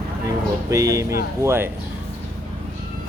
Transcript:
มีหัวปลีมีกล้วย